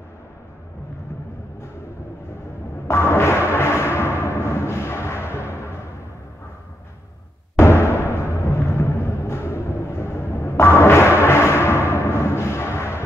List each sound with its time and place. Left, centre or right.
2.9 s music: left
7.5 s music: left
11.9 s timpani: left